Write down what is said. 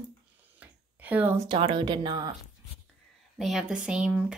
Carol's daughter did not. They have the same